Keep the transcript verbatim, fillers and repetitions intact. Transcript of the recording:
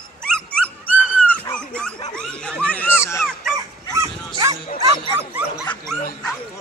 Ja mineissä menossa nyt kolmekymmentäkolme.